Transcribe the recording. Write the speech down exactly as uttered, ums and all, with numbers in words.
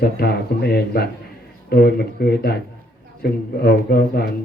ศรัทธาคุณเองบัดโดยมันเคยได้ ซึ่งเราก็បាន។